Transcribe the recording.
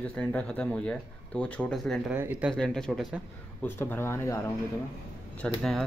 जो सिलेंडर ख़त्म हो गया है तो वो छोटा सिलेंडर है, इतना सिलेंडर छोटा सा, उसको भरवाने जा रहा हूँ अभी तो मैं। चलते हैं यार।